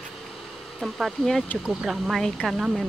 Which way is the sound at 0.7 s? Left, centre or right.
Centre.